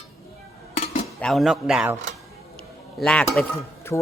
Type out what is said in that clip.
เตาน็อกดาวน์ ลากไปทั่ว